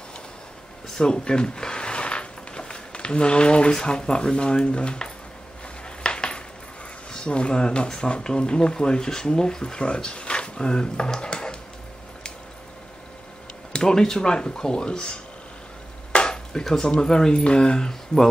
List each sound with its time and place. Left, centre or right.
1.0 s speech: left
6.0 s a sound: left
7.1 s speech: left
13.7 s speech: centre
16.1 s a sound: left
16.9 s speech: centre